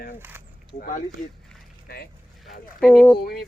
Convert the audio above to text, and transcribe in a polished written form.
ปูปาริจิต ไหน ปู ไม่มี